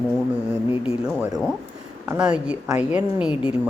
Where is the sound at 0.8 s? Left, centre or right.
Centre.